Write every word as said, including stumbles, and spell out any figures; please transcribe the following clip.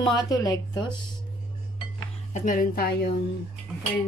Tomato lettuce. At meron tayong